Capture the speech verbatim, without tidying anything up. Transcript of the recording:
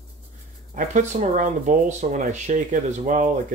I put some around the bowl so when I shake it as well, it